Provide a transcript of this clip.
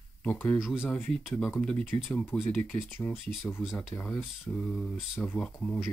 Donc je vous invite, comme d'habitude, à me poser des questions si ça vous intéresse, savoir comment j'ai